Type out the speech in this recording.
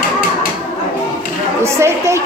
You say thank.